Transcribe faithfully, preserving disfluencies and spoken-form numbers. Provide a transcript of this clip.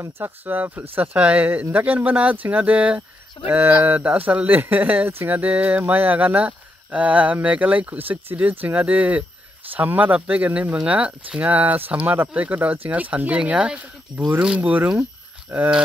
Chaksa satai indaken bana chingade dasalde chingade mai agana Meghalaya kusik chide chingade samma dape gane menga chinga samma dape ko da chinga sandenga burung burung.